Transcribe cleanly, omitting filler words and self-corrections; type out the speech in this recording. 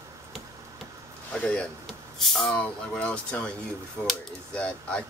Okay, yeah. Like what I was telling you before is that I